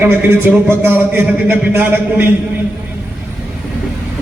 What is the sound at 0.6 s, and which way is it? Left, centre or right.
A man's voice, right.